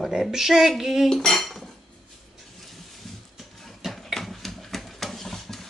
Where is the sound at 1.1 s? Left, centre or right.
Centre.